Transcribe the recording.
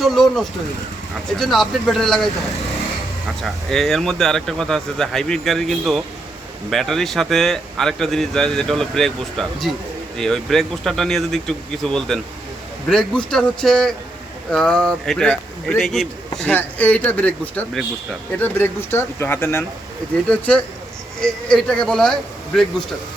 লো নষ্ট হয়ে যায়। এই জন্য আপডেট ব্যাটারি লাগাইতে হয়। আচ্ছা, এর মধ্যে আরেকটা কথা আছে যে হাইব্রিড গাড়ির কিন্তু ব্যাটারির সাথে আরেকটা জিনিস যায়, যেটা হলো ব্রেক বুস্টার। জি। জি, ওই ব্রেক বুস্টারটা নিয়ে যদি একটু কিছু বলতেন। ব্রেক বুস্টার হচ্ছে এটা কি? হ্যাঁ, এইটা brake booster. Brake booster. এটা ব্রেক বুস্টার। একটু হাতে নেন। এটা হচ্ছে এইটাকে বলা হয় ব্রেক বুস্টার।